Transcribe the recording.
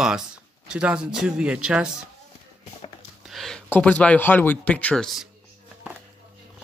2002 VHS. Co-produced by Hollywood Pictures.